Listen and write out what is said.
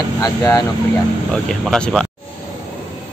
Aga Nofrian. Oke, makasih Pak.